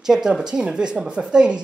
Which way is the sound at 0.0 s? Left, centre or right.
Centre.